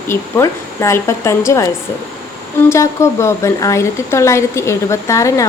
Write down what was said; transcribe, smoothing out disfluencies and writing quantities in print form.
ഇപ്പോൾ 45 വയസ്സ്. കുഞ്ചാക്കോ ബോബൻ 1976.